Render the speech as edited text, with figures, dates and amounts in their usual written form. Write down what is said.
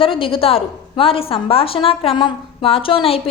దిగుతారు. వారి సంభాషణా క్రమం, వాచో నైపుణ్యం.